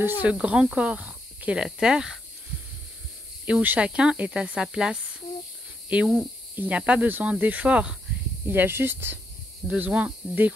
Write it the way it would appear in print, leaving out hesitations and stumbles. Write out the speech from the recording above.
De ce grand corps qu'est la Terre, et où chacun est à sa place, et où il n'y a pas besoin d'effort, il y a juste besoin d'écoute.